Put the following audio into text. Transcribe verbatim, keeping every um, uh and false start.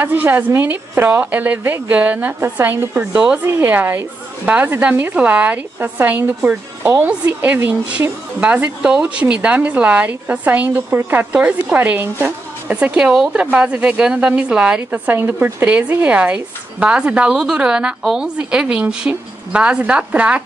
Base Jasmine Pro, ela é vegana, tá saindo por doze reais. Base da Mislary, tá saindo por onze e vinte. Base Touch Me da Mislary, tá saindo por quatorze e quarenta. Essa aqui é outra base vegana da Mislary, tá saindo por treze reais. Base da Ludurana, onze e vinte. Base da Track,